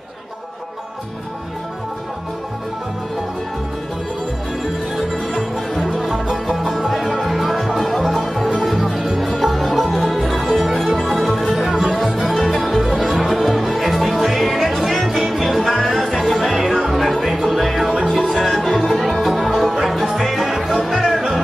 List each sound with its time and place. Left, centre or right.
4.9 s music: centre